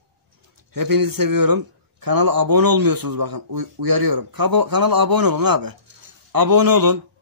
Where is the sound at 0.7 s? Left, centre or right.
Right.